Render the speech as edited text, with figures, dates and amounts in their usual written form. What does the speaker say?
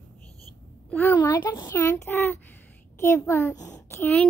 Mom, why does Santa give us candy?